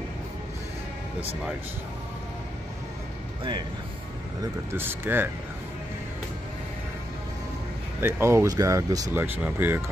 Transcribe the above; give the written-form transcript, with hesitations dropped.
That's nice. Man, look at this scat. They always got a good selection up here at